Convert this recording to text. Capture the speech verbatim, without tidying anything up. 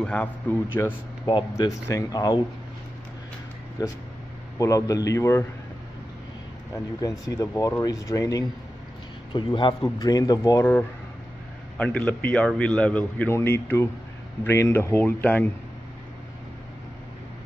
You have to just pop this thing out, just pull out the lever, and you can see the water is draining. So you have to drain the water until the P R V level. You don't need to drain the whole tank.